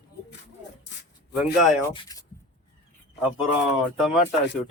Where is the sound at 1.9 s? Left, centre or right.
Centre.